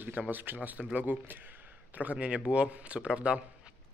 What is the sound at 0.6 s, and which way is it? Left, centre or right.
Speech, right.